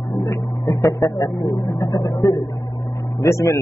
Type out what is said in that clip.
Bismillah.